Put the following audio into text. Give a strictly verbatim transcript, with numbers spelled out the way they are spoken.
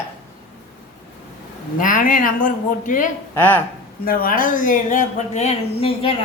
நானே நம்பர் போட்டு ஆ. இந்த வலது கையில் பட்டு இன்னைக்கே.